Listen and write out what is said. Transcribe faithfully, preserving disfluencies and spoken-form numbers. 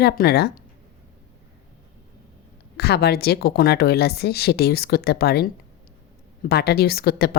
আপনারা খাবার যে কোকোনাট অয়েল আছে সেটা ইউজ করতে পারেন, বাটার ইউজ করতে পারেন।